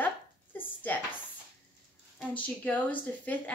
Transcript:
Up the steps. And she goes to Fifth.